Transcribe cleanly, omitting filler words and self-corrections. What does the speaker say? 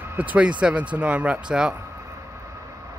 Between 7 to 9 wraps out.